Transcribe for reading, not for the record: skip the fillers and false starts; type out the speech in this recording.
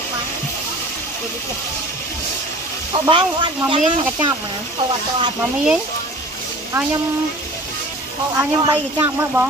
បងមកមានកញ្ចប់មកមានឲ្យខ្ញុំ3កញ្ចប់មើលបង។